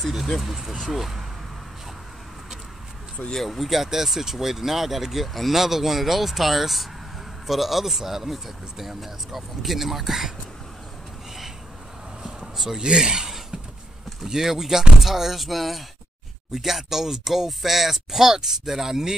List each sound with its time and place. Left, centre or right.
0.4 s speech: centre
3.3 s speech: centre
12.6 s speech: centre
14.2 s speech: centre